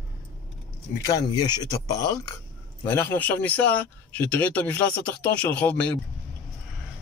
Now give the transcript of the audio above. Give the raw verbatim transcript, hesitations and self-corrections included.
מכאן יש את הפארק, ואנחנו עכשיו ניסע שתראה את המפלס התחתון של רחוב מאיר.